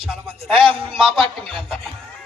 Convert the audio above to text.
మా పార్టీ మీరంతా.